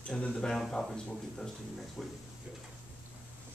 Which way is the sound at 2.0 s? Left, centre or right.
Centre.